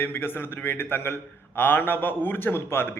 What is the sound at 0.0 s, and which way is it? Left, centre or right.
Speech, left.